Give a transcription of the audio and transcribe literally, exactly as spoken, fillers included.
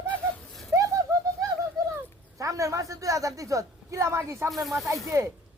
সামনের মাসে দুই হাজার দিছ, কিলা মাগি সামনের মাস আইছে।